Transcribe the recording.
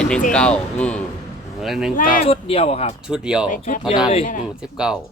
19แล้ว19 ชุดเดียวอะครับ ชุดเดียว ชุดเดียวเลย เท่านั้น19